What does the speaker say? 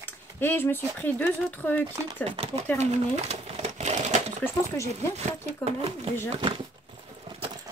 Et je me suis pris deux autres kits pour terminer. Parce que je pense que j'ai bien craqué quand même déjà.